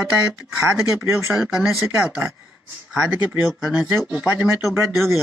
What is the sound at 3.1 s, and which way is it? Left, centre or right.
Speech, right.